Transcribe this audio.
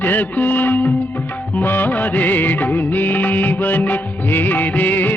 మారేడు నీవని ఏరే.